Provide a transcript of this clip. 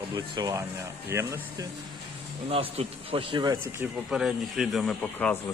Облицювання ємності. У нас тут фахівець, який в попередніх відео ми показували.